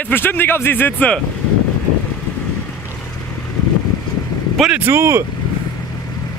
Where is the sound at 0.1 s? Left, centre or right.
Left.